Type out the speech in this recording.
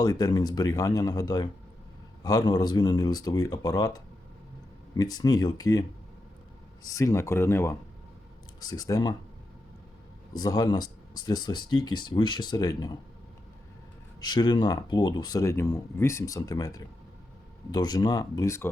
Термін зберігання, нагадаю, гарно розвинений листовий апарат, міцні гілки, сильна коренева система, загальна стресостійкість вище середнього. Ширина плоду в середньому 8 см, довжина близько.